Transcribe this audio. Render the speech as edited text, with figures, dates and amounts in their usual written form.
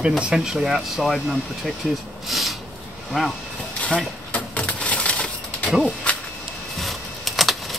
Been essentially outside and unprotected. Wow. Okay. Cool.